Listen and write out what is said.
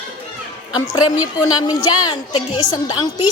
Ang premyo po namin dyan, tagi ₱100.